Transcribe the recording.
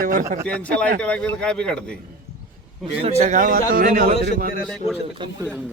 त्यांच्या लाईटी लागली तर काय बिघडते? ढगाळ वातावरण झालं तरी माणूस.